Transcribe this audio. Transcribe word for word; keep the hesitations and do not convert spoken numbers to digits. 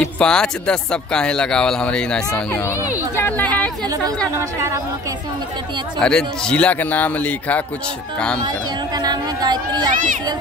पाँच दस सब काहे लगावल, हमरे ई नहीं समझ में आवला। हेलो दोस्तों, नमस्कार। आप लोग कैसे? उम्मीद करती हैं अच्छे। अरे जिला का नाम लिखा, कुछ काम कर। चैनल का नाम है गायत्री ऑफिशियल।